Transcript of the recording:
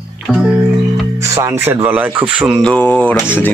Sunset বলা হয়, খুব সুন্দর আছে।